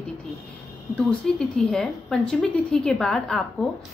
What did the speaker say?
दूसरी तिथि है पंचमी तिथि के बाद आपको